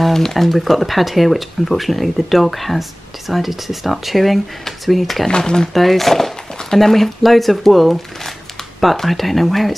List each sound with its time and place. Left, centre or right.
0.0 s speech: centre
5.3 s speech: centre
5.7 s speech: centre